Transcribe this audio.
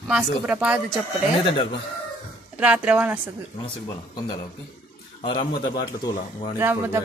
Mask ಪೂರ ಪಾದು ಚಪ್ಪಡೆ. ರಾತ್ರಿ ವನಸದು. ಮನಸ್ಸಿಗೆ ಬಲ ಕೊಂದಲ್ಲ. ಓಕೆ, ಅವ್ರ ಅಮ್ಮದ ಬಾಟ್ಲ ತೋಲ. ರಮ್ಮದ.